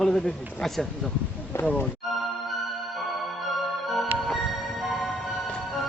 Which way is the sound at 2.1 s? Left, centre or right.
Centre.